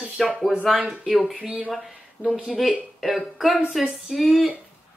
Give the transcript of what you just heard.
Au zinc et au cuivre. Donc il est comme ceci.